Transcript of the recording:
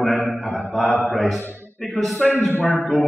In at a bad price because things weren't going.